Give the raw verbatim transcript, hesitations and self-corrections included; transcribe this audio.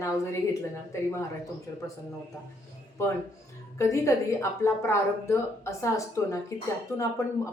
नाव जरी घेतलं ना तरी महाराज तुमच्यावर प्रसन्न होता. पण कधी कधी आपला प्रारब्ध असा असतो ना की त्यातून आपण.